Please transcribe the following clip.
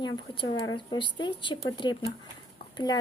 Я б хотіла розповісти, чи потрібно купляти.